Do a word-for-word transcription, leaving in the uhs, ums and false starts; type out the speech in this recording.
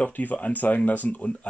Tiefe anzeigen lassen und